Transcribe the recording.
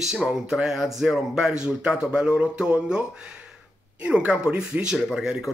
Un 3-0, un bel risultato, bello rotondo, in un campo difficile perché ricordiamo.